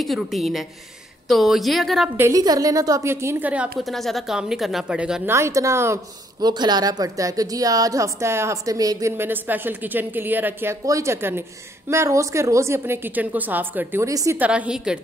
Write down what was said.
की रूटीन है। तो ये अगर आप डेली कर लेना तो आप यकीन करें आपको इतना ज़्यादा काम नहीं करना पड़ेगा, ना इतना वो खलारा पड़ता है कि जी आज हफ्ता है, हफ्ते में एक दिन मैंने स्पेशल किचन के लिए रखा है, कोई चक्कर नहीं। मैं रोज़ के रोज़ ही अपने किचन को साफ़ करती हूँ और इसी तरह ही करती।